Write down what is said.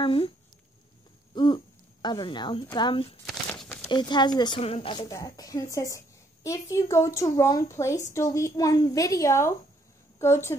Ooh, I don't know. It has this on the other back. And it says, if you go to wrong place, delete one video. Go to